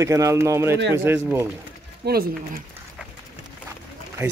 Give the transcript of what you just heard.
Kanalning nomini aytib qo'ysangiz bo'ldi. Bunisini qarang.